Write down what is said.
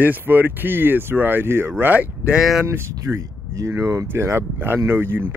It's for the kids right here, right down the street. You know what I'm saying? I know you.